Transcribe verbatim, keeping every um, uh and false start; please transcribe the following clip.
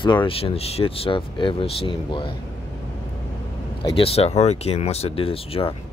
Flourishing shits I've ever seen, boy. I guess a hurricane must have did its job.